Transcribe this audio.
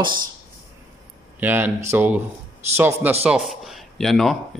Yan. So, soft na soft. Yan, no?